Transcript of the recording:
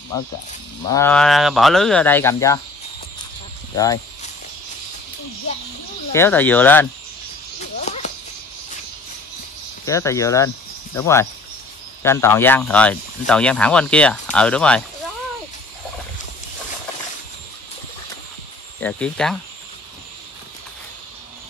Bỏ lưới ra đây cầm cho. Rồi. Kéo tà dừa lên. Kéo tà dừa lên. Đúng rồi. Cho anh Toàn văng. Rồi, anh Toàn văng thẳng qua bên kia. Ừ đúng rồi. Giờ kiến cắn.